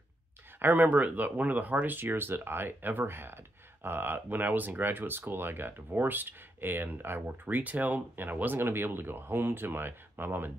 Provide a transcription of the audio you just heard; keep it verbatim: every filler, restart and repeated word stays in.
I remember the, one of the hardest years that I ever had. Uh, when I was in graduate school, I got divorced and I worked retail, and I wasn't gonna be able to go home to my, my mom and